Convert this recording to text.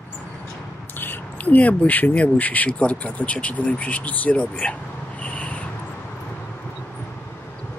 No nie bój się, nie bój się, sikorka, to ci tutaj przecież nic nie robię.